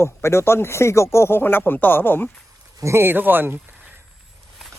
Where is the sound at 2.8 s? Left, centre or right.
Right.